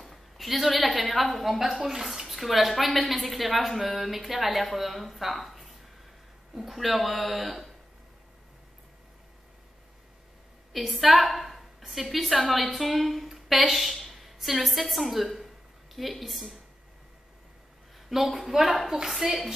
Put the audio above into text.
Je suis désolée, la caméra vous rend pas trop justice. Parce que voilà, j'ai pas envie de mettre mes éclairages, je m'éclaire à l'air... Enfin, ou couleur... Et ça, c'est plus dans les tons pêche. C'est le 702 qui est ici. Donc voilà pour ces.